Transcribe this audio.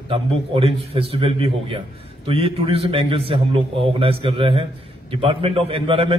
Dambuk orange festival भी हो गया। तो ये टूरिज्म एंगल से हम लोग ऑर्गेनाइज कर रहे हैं। Department of environment.